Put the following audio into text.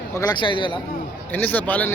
1,05,000. ఎన్ని సార్ పాలు?